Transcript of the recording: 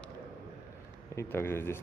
И также здесь.